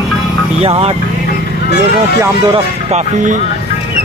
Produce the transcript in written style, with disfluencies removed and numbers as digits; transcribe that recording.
यहाँ लोगों की आमदोरफ्त काफ़ी।